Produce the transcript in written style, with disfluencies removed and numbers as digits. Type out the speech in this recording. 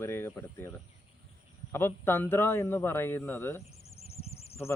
രൂപരേഖപ്പെടുത്തിയത്. അപ്പം തന്ത്ര എന്ന് പറയുന്നത് ഇപ്പം.